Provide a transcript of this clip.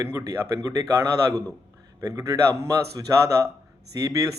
ആ പെൺകുട്ടിയെ കാണാതാകുന്നു. പെൺകുട്ടിയുടെ അമ്മ സുജാത CBIയിൽ.